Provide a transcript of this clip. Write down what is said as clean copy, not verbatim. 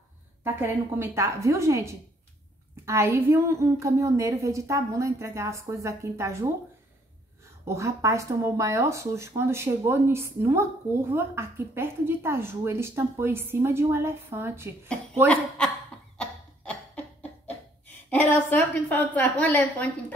Tá querendo comentar? Viu, gente? Aí vi um caminhoneiro veio de Itabuna entregar as coisas aqui em Itaju. O rapaz tomou o maior susto quando chegou numa curva aqui perto de Itaju, ele estampou em cima de um elefante. Coisa... Era só o que faltava, um elefante em